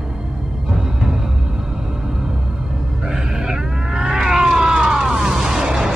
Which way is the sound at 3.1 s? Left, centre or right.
Centre.